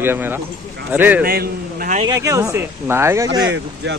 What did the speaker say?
गया मेरा। अरे नहाएगा क्या उससे? नहाएगा क्या?